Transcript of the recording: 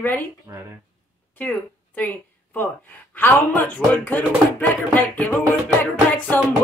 Ready? Ready. 2, 3, 4. How much wood could a woodpecker peck? Give a woodpecker peck some wood.